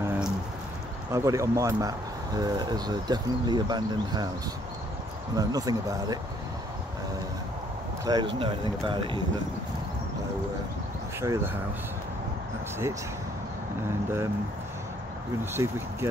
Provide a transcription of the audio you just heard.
I've got it on my map as a definitely abandoned house. I know nothing about it. Claire doesn't know anything about it either. So I'll show you the house. That's it. And we're going to see if we can get